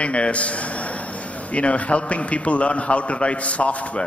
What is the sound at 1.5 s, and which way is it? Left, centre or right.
A man's voice, left.